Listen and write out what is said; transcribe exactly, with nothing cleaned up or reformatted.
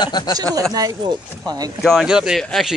Should let Nate walk the plank. Go on, get up there. Actually.